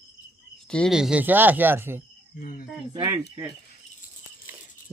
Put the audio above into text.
TD છે, ચાર ચાર છે. ત્રણ છે.